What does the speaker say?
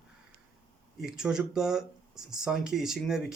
İlk çocukta sanki içinde bir